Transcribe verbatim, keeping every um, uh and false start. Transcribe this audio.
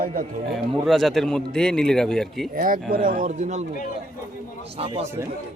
আহ, মুর্রা জাতের মধ্যে নীলি রাভি আর কি। একবারে অরিজিনাল মুদ্রা। দেখছিলেন।